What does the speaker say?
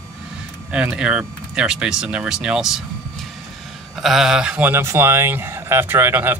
And airspace and everything else. When I'm flying, after I don't have